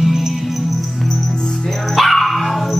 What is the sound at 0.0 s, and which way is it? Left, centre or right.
Music, centre.